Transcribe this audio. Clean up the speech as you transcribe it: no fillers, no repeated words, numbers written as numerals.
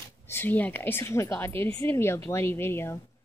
So yeah, guys, oh my god, dude, this is gonna be a bloody video.